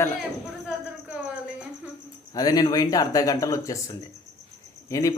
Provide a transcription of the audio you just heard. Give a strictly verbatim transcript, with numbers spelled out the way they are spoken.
ఎప్పుడు చదువుకోవాలి? అదే నేను పోయింటే అర్ధ గంటలు వచ్చేస్తుండే. ఏంది?